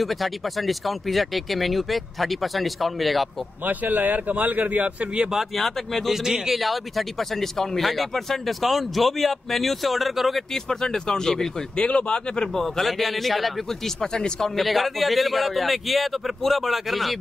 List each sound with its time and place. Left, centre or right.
0.0 s speech: centre
3.6 s a man's voice: right
5.6 s speech: centre
6.1 s a man's voice: centre
6.6 s speech: centre
10.5 s speech: centre
12.6 s speech: centre
14.0 s speech: centre
14.6 s speech: centre